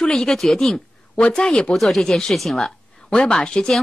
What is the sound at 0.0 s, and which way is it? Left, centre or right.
Speech, centre.